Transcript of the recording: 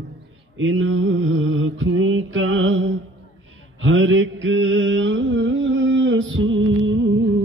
इन आँखों का हर एक आंसू।